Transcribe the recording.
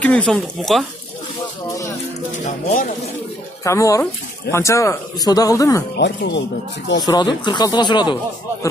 2000 сомдук бука. Ками барбы? Канча соода кылды муну? Аркы болду. Сурады? 46га сурадыбы?